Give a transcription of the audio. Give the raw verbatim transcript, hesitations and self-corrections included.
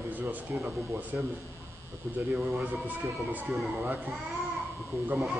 Viziwi wasikie na bubu waseme, akujalie wewe uweze kusikia kwa masikio neno lake na kuungama kwa.